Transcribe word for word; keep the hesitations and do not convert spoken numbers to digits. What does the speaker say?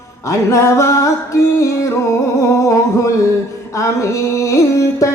അണവാക്കി റൂഹുൽ അമീൻ.